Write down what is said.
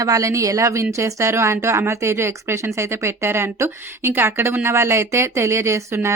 వాళ్ళని ఎలా విన్ చేస్తారు అంటూ అమర్ తేజు ఎక్స్ప్రెషన్స్ అయితే పెట్టారంటూ ఇంకా అక్కడ ఉన్న వాళ్ళైతే తెలియజేస్తున్నారు.